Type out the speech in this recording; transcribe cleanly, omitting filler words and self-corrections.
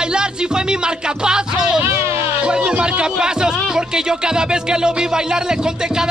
Bailar si fue mi marcapasos. Fue tu marcapasos, porque yo cada vez que lo vi bailar le conté cada